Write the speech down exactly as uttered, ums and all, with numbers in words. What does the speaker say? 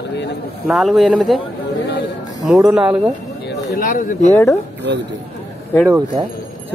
నాలుగు ఎనిమిది మూడు నాలుగు ఏడు ఏడు ఒకటి.